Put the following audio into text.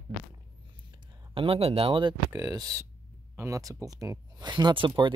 I'm not gonna download it because I'm not supporting.